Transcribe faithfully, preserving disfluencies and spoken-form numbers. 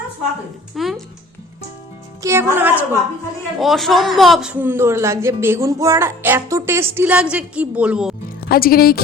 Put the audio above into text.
হুম, কে এখন আজ অসম্ভব সুন্দর লাগছে বেগুন পোড়াটা, এত টেস্টি লাগছে কি বলবো। আজকের এই।